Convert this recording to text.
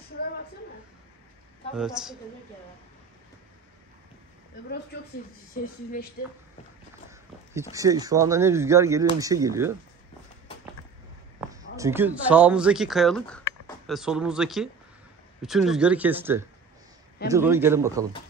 Şuraya baksana. Tam Evet. fotoğraf çekilecek yer var. Ve burası çok sessizleşti. Hiçbir şey şu anda, ne rüzgar geliyor ne bir şey geliyor. Çünkü sağımızdaki kayalık ve solumuzdaki bütün rüzgarı kesti. Bir de doğru gidelim bakalım.